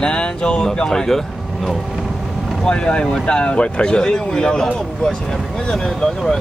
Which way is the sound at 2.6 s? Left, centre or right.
Centre.